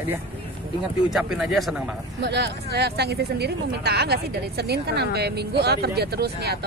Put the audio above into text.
Dia ingat diucapin aja senang banget. Sang istri sendiri meminta nggak sih dari Senin kan sampai Minggu kerja terus nih atau?